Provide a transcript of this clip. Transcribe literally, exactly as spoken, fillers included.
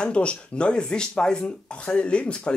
durch neue Sichtweisen auch seine Lebensqualität.